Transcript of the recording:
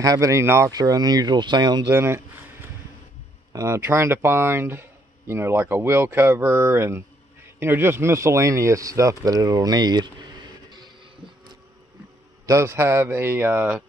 Have any knocks or unusual sounds in it. Trying to find, you know, like a wheel cover and, you know, just miscellaneous stuff that it'll need. Does have a